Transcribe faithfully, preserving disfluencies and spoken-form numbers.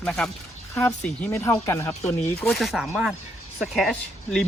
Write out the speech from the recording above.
นะครับคราบสีที่ไม่เท่ากันนะครับ ตัวนี้ก็จะสามารถ scratch.